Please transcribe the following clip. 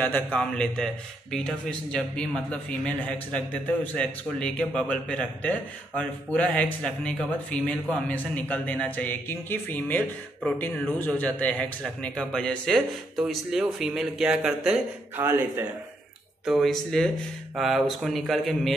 ज़्यादा काम लेता है। बीटा फिश जब भी मतलब फीमेल हेक्स रख देते हैं, उस हेक्स को लेके बबल पे रखते हैं और पूरा हेक्स रखने के बाद फीमेल को हमेशा निकल देना चाहिए, क्योंकि female protein loose हो जाता है हेक्स रखने का वजह से, तो इसलिए वो फीमेल क्या करते हैं, खा लेते हैं। तो इसलिए उसको निकाल के मेल।